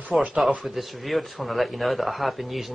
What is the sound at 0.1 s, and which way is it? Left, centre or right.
Speech, centre.